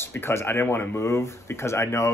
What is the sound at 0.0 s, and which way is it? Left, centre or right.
Speech, centre.